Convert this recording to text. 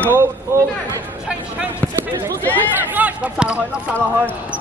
好好，笠晒落去，笠晒落去。